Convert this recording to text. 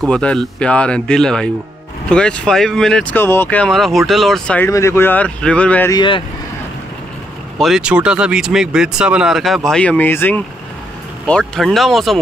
को पता है प्यार है, दिल है भाई वो। तो गाइस 5 मिनट्स का वॉक है हमारा होटल, और साइड में देखो यार रिवर बह रही है, और ये छोटा सा बीच में एक ब्रिज सा बना रखा है भाई, अमेजिंग। और ठंडा मौसम।